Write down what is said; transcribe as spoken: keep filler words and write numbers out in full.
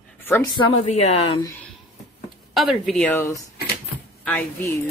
From some of the um, other videos I viewed.